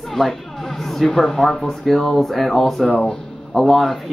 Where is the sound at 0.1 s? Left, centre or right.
Centre.